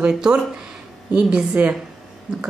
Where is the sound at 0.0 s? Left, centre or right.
Centre.